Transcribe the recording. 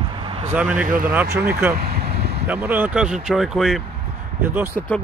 Zamenik gradonačelnika. Ja moram da kažem, čovjek koji je dosta toga